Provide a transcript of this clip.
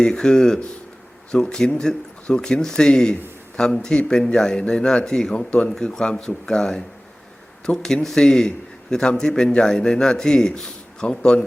คือ สุขินทรีย์ธรรมที่เป็นใหญ่ในหน้าที่ของตนคือความสุขกาย ทุกขินทรีย์คือธรรมที่เป็นใหญ่ในหน้าที่ของตน